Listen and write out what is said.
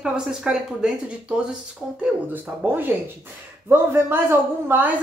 Para vocês ficarem por dentro de todos esses conteúdos, tá bom, gente? Vamos ver mais algum mais.